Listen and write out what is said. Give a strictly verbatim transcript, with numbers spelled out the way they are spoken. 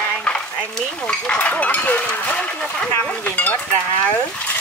Ăn, ăn miếng luôn chứ còn Ủa, gì mình thấy chưa tám thăm gì nữa trời.